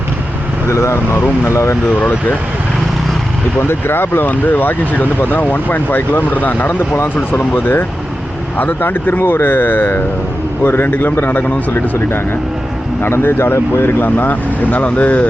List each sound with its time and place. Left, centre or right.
0.7 s speech: left
3.6 s speech: left
11.7 s speech: left